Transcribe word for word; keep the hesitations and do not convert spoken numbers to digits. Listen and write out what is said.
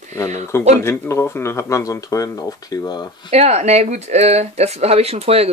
Ja, und dann guckt man hinten drauf und dann hat man so einen tollen Aufkleber. Ja, naja gut, äh, das habe ich schon vorher.